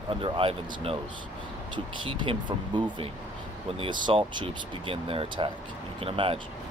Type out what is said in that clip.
under Ivan's nose to keep him from moving when the assault troops begin their attack. You can imagine.